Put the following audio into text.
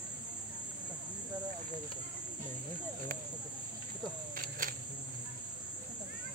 (no speech)